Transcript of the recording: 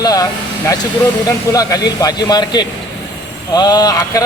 Nashik road उड्डाणपुलाखालील भाजी market 11.